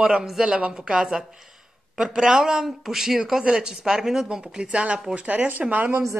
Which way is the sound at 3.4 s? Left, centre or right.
Right.